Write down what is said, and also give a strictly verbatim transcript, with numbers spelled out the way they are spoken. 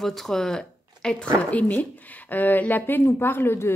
Votre être aimé. Euh, la paix nous parle de